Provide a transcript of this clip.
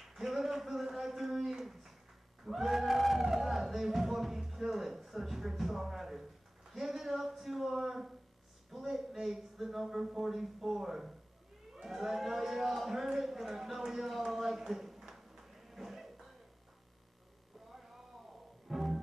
Give it up for the Nectarines, who played earlier tonight. They fucking kill it. Such great songwriters. Give it up to our split mates, the number 44. Because I know you all heard it, and I know you all liked it.